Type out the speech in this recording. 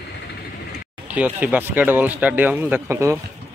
ଏଠି ଅଛି basketball stadium, ଦେଖନ୍ତୁ।